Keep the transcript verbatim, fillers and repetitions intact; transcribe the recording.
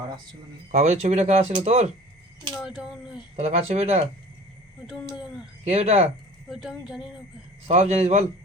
কাগজের ছবিটা কার ছিল তোর? না, ওইটা আমার নয়। তাহলে কার ছবি এটা? ওইটা অন্য জনের। কে এটা? ওইটা আমি জানি না ওকে। সব জানিস, বল।